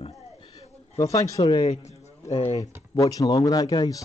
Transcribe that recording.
Well, thanks for watching along with that, guys.